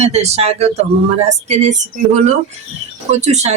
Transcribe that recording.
আপনাদের স্বাগতম। আমার আজকের রেসিপি হলো কচু শাক।